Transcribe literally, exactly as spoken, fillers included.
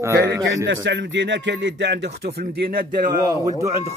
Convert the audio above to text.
كاين كاين الناس تاع المدينة، كاين اللي دا عند اختو في المدينة، دا ولدو عند.